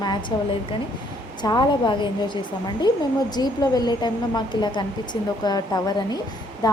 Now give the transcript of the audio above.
Match అవ్వలేదు, కానీ చాలా బాగా ఎంజాయ్ చేసామండి. మేము జీప్లో వెళ్ళే టైంలో మాకు ఇలా కనిపించింది ఒక టవర్ అని.